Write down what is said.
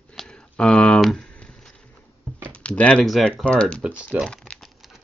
That exact card, but still.